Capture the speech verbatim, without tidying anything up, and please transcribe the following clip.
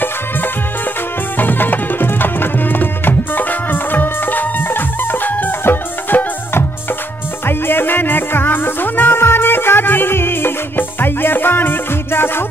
आइए मैंने काम सुना माने का झील, आइए पानी खींचा।